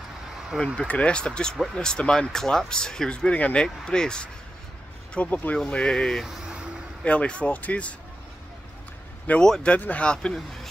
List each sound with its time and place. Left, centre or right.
0.7 s speech: left
3.3 s speech: left
5.1 s speech: left
5.7 s speech: left
6.2 s vehicle: centre
7.1 s speech: left
9.4 s speech: centre
9.8 s speech: left
10.0 s speech: centre
10.3 s speech: centre